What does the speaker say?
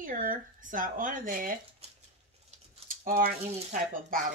Here, so I order that or any type of bottle.